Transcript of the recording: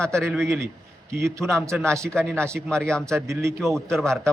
आता रेल्वे गेली की इथून आमचं नाशिक आणि नाशिक मार्गे आमचा दिल्ली किंवा उत्तर भारता.